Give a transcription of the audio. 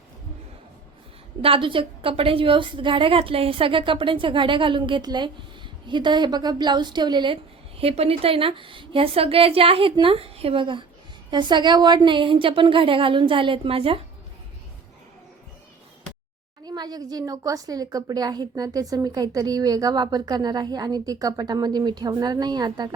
दादूच्या कपड्यांची व्यवस्थित घड्या घातल्या. हे सगळ्या कपड्यांच्या घड्या घालून घेतल्या आहे. इथं हे बघा, ब्लाऊज ठेवलेले आहेत. हे पण इथं आहे ना, ह्या सगळ्या ज्या आहेत ना, हे बघा, ह्या सगळ्या वॉर्ड नाही, ह्यांच्या पण घड्या घालून झाल्या आहेत माझ्या. आणि माझे जे नको असलेले कपडे आहेत ना, त्याचं मी काहीतरी वेगळा वापर करणार आहे आणि ते कपाटामध्ये मी ठेवणार नाही आता.